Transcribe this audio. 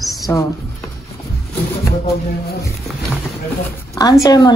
So, answer mo.